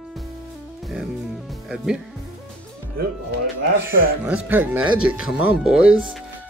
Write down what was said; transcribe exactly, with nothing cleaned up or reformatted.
And Admir. Yep, all right, last pack. Last pack magic. Come on, boys.